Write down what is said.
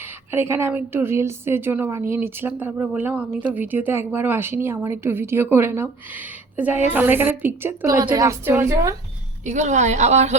আর এখানে আমি একটু রিলসের জন্য বানিয়ে নিচ্ছিলাম, তারপরে বললাম আমি তো ভিডিওতে একবারও আসিনি, আমার একটু ভিডিও করে নাও। তো যাই হোক, আমরা এখানে পিকচার তোলার জন্য আসছে বছর ইগল ভাই আবার।